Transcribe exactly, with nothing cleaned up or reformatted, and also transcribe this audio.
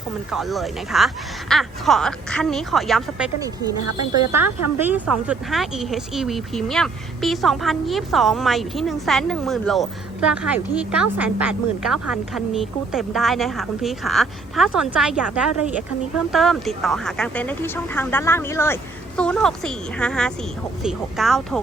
ชมกันก่อนเลยนะคะอ่ะขอคันนี้ขอย้ำสเปคกันอีกทีนะคะ เป็น Toyota Camry สองจุดห้า E H E V Premium ปี สองพันยี่สิบสอง ไมล์อยู่ที่ หนึ่งแสนหนึ่งหมื่น โล ราคาอยู่ที่ เก้าแสนแปดหมื่นเก้าพัน คันนี้กู้เต็มได้นะคะคุณพี่คะถ้าสนใจอยากได้รายละเอียดคันนี้เพิ่มเติม ติดต่อหากางเต็นท์ได้ที่ช่องทางด้านล่างนี้เลย ศูนย์ หก สี่ ห้า ห้า สี่ หก สี่ หก เก้า โทร